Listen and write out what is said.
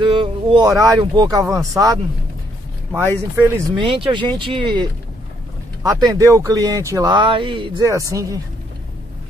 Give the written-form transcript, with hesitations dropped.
O horário um pouco avançado, mas infelizmente a gente atendeu o cliente lá e dizer assim que